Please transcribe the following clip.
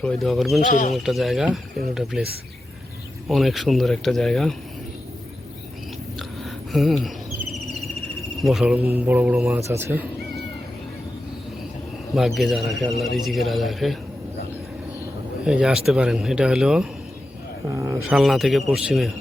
সবাই দোয়া করবেন। সেরকম একটা জায়গা, এরকম একটা প্লেস, অনেক সুন্দর একটা জায়গা। হ্যাঁ, বড় বড় মাছ আছে। ভাগ্যে যা রাখে আল্লাহ, রিজিকে রাজা রাখে। এই যে আসতে পারেন, এটা হলো শালনা থেকে পশ্চিমে।